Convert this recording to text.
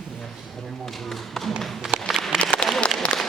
Громадою.